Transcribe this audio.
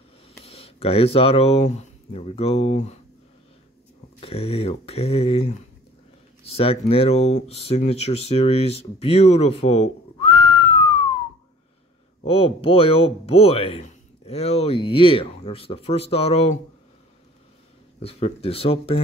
Got his auto. There we go. Okay, okay. Zach Neto Signature Series. Beautiful. Oh boy, oh boy. Hell yeah. There's the first auto. Let's flip this open.